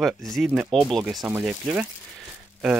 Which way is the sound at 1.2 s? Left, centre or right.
Centre.